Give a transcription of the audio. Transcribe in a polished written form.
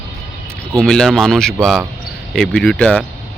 কুমিল্লার মানুষ বা এই ভিডিওটা।